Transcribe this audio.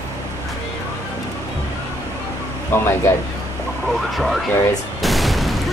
Oh my god. Blow the charge. There is.